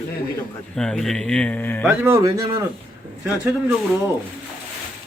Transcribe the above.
오기 전까지. 예. 마지막으로 왜냐면은 제가 최종적으로.